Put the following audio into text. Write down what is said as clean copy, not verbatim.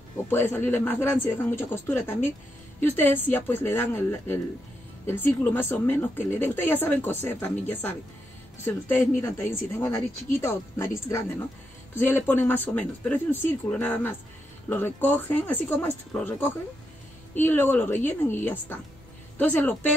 O puede salirle más grande si dejan mucha costura también. Y ustedes ya pues le dan el círculo más o menos que le den. Ustedes ya saben coser también, ya saben. Entonces ustedes miran también si tengo nariz chiquita o nariz grande, ¿no? Entonces ya le ponen más o menos, pero es de un círculo nada más. Lo recogen, así como esto, lo recogen y luego lo rellenan y ya está. Entonces lo pegan.